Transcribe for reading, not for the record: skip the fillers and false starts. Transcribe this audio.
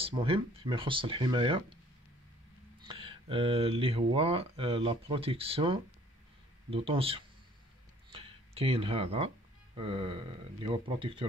مهم فيما يخص الحماية اللي هو la protection de tension. كاين هذا اللي هو protecteur.